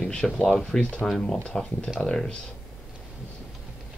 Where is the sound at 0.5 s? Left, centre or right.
Centre.